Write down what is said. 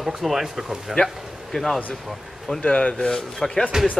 Box Nummer 1 bekommen. Ja, ja, genau, super. Und der Verkehrsminister.